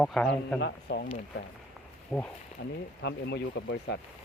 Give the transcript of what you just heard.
เขาขายกัน ละ28,000 โอ้ อันนี้ทำ MOU กับบริษัท